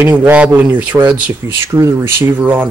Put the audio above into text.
Any wobble in your threads, if you screw the receiver on